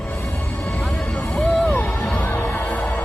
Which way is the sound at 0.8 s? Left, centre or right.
Centre.